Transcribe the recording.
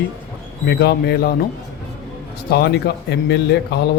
Mega మేళాను స్థానిక MLA కాలవ.